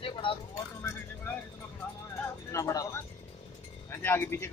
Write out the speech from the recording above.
बढ़ा दो, ऑटोमेटिकली बढ़ा, जितना बढ़ाना है। इतना बढ़ा दो, ऐसे आगे पीछे।